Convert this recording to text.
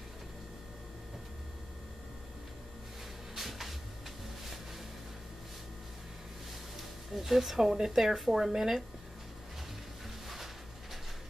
And just hold it there for a minute.